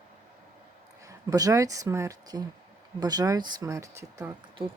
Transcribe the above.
Бажають смерті. Бажають смерті. Так, тут.